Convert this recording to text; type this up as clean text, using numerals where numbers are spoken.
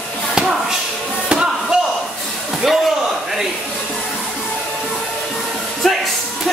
Go! Yun! Ready? 6.